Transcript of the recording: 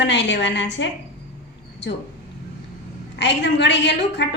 બનાવી લેવાના છે. જો, આ એકદમ ગળી ગયેલું ખાટું.